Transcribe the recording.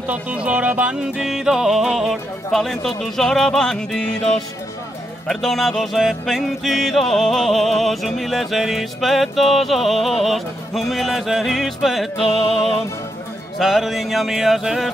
Totus ora bandidos, falen totus ora bandidos, perdonados e pentidos, humiles e rispettosos, humiles e rispetto. Sardigna mia ses.